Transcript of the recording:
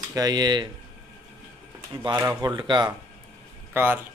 इसका ये 12 वोल्ट का कार।